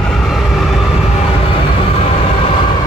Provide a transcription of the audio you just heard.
(no speech)